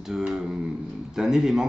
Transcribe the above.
d'un élément.